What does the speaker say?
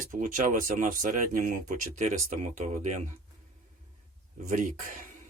Получалося на в середньому по 400 мотогодин в рік.